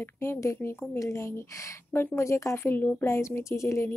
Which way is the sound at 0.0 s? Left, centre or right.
Left.